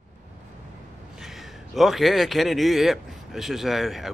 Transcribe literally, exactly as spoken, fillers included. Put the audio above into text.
Okay, Kenny New, yep. This is a, a